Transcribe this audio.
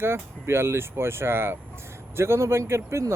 টাকা 42 পয়সা। যে কোনো ব্যাংকের পিন।